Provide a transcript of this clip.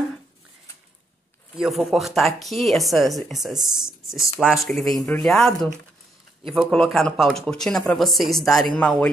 E eu vou cortar aqui esses plásticos, ele vem embrulhado. E vou colocar no pau de cortina para vocês darem uma olhada.